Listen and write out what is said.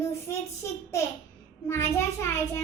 दुसरीत शिकते. माझ्या शाळेचे.